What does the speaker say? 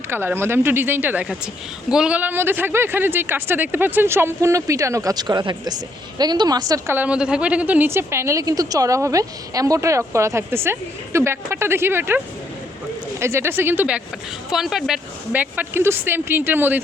কালারের মধ্যে আমি একটু ডিজাইনটা দেখাচ্ছি। গোল গলার মধ্যে থাকবে। এখানে যে কাজটা দেখতে পাচ্ছেন, সম্পূর্ণ পিটানো কাজ করা থাকতেছে। এটা কিন্তু মাস্টার্ড কালারের মধ্যে থাকবে। এটা কিন্তু নিচে প্যানেলে কিন্তু চড়া হবে, এম্ব্রয়ডারি ওয়ার্ক করা থাকতেছে। একটু ব্যাক পার্টটা দেখি এটার। এই যেটা আছে কিন্তু back part, front part, back part কিন্তু সেম প্রিন্টের মধ্যেই।